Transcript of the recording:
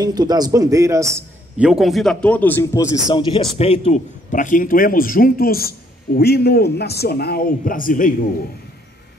Das bandeiras, e eu convido a todos em posição de respeito para que entoemos juntos o hino nacional brasileiro.